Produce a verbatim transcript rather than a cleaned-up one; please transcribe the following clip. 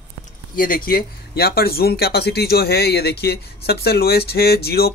ये देखिए यहाँ पर जूम कैपेसिटी जो है ये देखिए सबसे लोएस्ट है जीरो।